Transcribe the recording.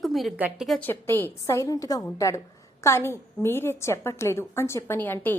మీరు గట్టిగా చెప్తే సైలెంట్గా ఉంటాడు, కానీ మీరే చెప్పట్లేదు అని చెప్పని అంటే.